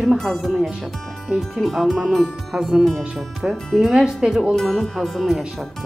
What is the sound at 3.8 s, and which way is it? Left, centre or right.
Speech, centre.